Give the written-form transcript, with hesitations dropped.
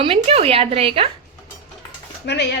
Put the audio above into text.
મમ્મીને કેવું યાદ રહે કા? મને યાદ.